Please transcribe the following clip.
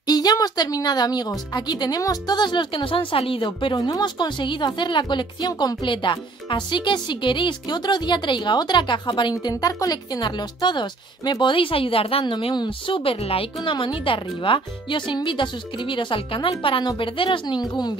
Y ya hemos terminado, amigos. Aquí tenemos todos los que nos han salido, pero no hemos conseguido hacer la colección completa. Así que si queréis que otro día traiga otra caja para intentar coleccionarlos todos, me podéis ayudar dándome un super like, una manita arriba, y os invito a suscribiros al canal para no perderos ningún